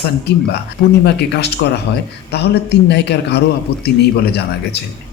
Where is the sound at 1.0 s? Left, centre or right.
Left.